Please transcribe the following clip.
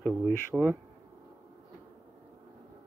Вышла.